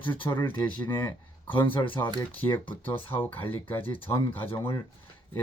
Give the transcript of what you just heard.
주초를 대신해 건설 사업의 기획부터 사후 관리까지 전 과정을